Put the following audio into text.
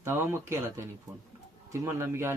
तेव्हा मग केला त्यांनी फोन. ते म्हणला मी.